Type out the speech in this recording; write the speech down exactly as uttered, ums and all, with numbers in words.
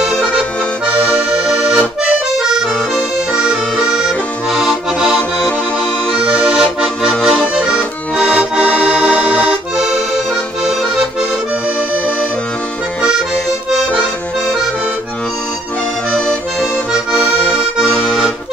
(no speech)